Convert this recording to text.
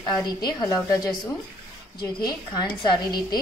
આ રીતે હલાવતા જશું, જેથી ખાંડ સારી રીતે.